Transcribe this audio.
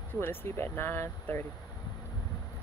She went to sleep at 9:30.